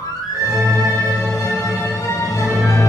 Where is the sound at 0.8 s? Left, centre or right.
Left.